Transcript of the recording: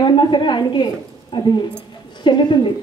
ఏమన్నా సరే ఆయనకే అది చెల్లుతుంది.